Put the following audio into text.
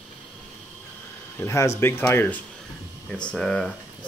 It has big tires. It's